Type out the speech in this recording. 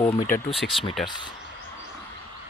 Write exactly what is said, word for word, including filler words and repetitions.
Four meter to six meters.